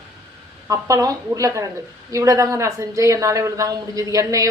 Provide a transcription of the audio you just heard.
அப்பளம், உருளைக்கிழங்கு இவ்வளோ தாங்க நான் செஞ்சேன். என்னால் இவ்வளோ தாங்க முடிஞ்சது. எண்ணெயே.